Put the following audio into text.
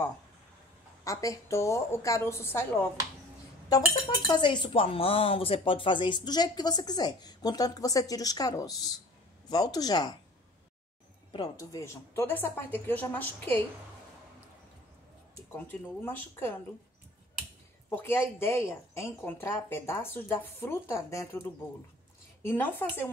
Ó, apertou, o caroço sai logo. Então, você pode fazer isso com a mão, você pode fazer isso do jeito que você quiser, contanto que você tire os caroços. Volto já. Pronto, vejam. Toda essa parte aqui eu já machuquei. E continuo machucando. Porque a ideia é encontrar pedaços da fruta dentro do bolo. E não fazer um